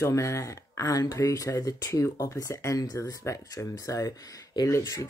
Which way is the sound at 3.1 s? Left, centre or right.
Left.